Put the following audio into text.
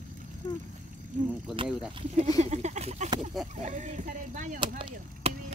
Un culebra. Utilizar el baño, Fabio.